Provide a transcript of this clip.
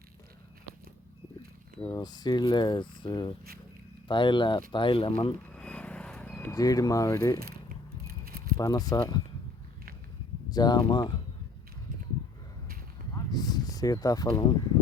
Seedless Thai lemon, జీడి మామిడి, పనస, జామ, సీతాఫలం.